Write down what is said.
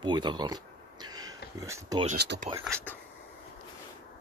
Puita tuolta yhdestä toisesta paikasta.